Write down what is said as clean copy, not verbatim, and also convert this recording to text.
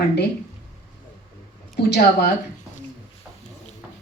Pande, Pooja Wagh.